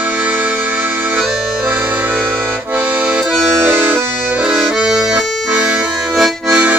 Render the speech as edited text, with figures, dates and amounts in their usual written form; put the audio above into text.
(no speech)